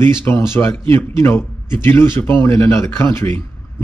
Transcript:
These phones, so if you lose your phone in another country,